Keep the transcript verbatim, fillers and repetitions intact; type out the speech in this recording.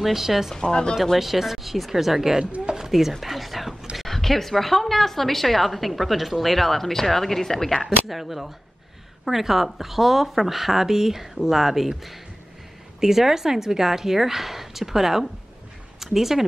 Delicious, all the delicious cheese curds are good. These are better though. Okay, so we're home now, so let me show you all the things. Brooklyn just laid it all out. Let me show you all the goodies that we got. This is our little, we're gonna call it the haul from Hobby Lobby. These are our signs we got here to put out. These are gonna